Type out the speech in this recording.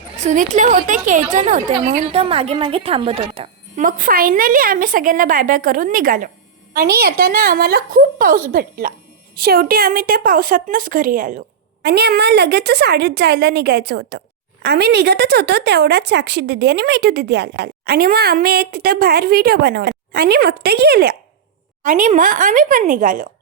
सुनीतला होते यायचं नव्हतं म्हणून तो मागे मागे थांबत होता. मग फायनली आम्ही सगळ्यांना बाय बाय करून निघालो आणि येताना आम्हाला खूप पाऊस भेटला. शेवटी आम्ही त्या पावसातनंच घरी आलो आणि आम्हाला लगेचच आडीत जायला निघायचं होतं. आम्ही निघतच होतो तेवढ्यात साक्षी दिदी आणि मैठू दिदी आल्या आणि मग आम्ही एक तिथं बाहेर व्हिडिओ बनवला आणि मग ते गेल्या आणि मग आम्ही पण निघालो.